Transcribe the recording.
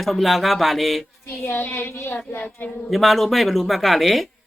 Formula ကဘာလဲ။ Cn H2 plus 2။ မြန်မာလိုမှတ်ဘယ်လိုမှတ်ကလဲ။